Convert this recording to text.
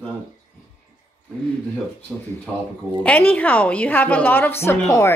I need to have something topical. Anyhow, you have a lot of support.